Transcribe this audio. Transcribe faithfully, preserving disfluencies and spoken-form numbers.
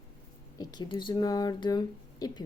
İki düzümü ördüm. İpimi